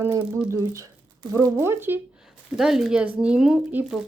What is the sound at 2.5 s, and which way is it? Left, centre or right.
Speech, centre.